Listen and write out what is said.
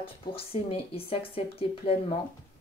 Pour s'aimer et s'accepter pleinement.